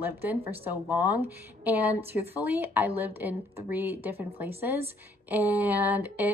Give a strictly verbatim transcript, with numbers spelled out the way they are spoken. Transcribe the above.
Lived in for so long, and truthfully, I lived in three different places, and it